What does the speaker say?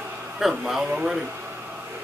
They're loud already.